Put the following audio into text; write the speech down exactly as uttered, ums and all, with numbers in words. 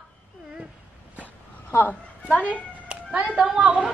嗯。好，那你，那你等我，我。